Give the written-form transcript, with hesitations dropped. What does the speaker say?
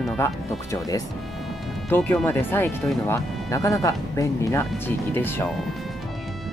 のが特徴です。東京まで3駅というのはなかなか便利な地域でしょう。